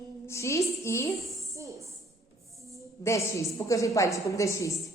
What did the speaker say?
6 і? Шість. Де 6? Покажи пальчиком, де 6.